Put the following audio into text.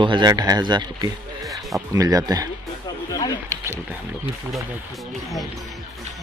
2000 2500 रुपये आपको मिल जाते हैं। चलते हैं हम लोग।